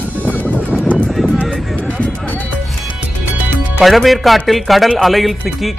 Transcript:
பழவேற்காட்டில் கடல் அலையில் சிக்கி